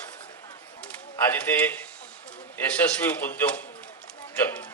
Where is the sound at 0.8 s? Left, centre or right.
Centre.